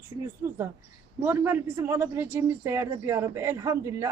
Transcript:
Düşünüyorsunuz da normal bizim alabileceğimiz değerde bir araba. Elhamdülillah.